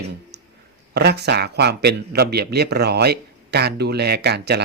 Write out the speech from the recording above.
1. รักษาความเป็นระเบียบเรียบร้อย การดูแลการจรา